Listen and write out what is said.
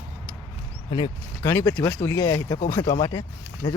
અને ઘણી બધી વસ્તુ લઈ આવ્યા છે ધક્કો બાંધવા માટે. ને.